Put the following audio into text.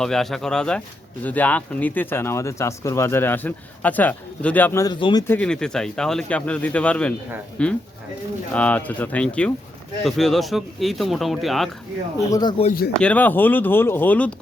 হবে আশা করা যায়। তো যদি আখ নিতে চান আমাদের চাঁচকৈড় বাজারে আসেন। আচ্ছা, যদি আপনাদের জমি থেকে নিতে চাই তাহলে কি আপনারা দিতে পারবেন? হ্যাঁ। হুম, আচ্ছা আচ্ছা, thank you. তো প্রিয় দর্শক, এই তো মোটামুটি আখ। ও কথা কইছে। কেরবা হলুদ হলুদ।